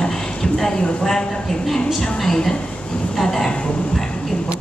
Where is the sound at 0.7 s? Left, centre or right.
Left.